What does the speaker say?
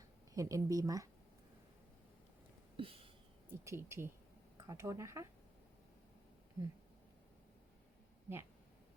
เห็น NB ไหม อีกทีอีกที ขอโทษนะคะ เนี่ย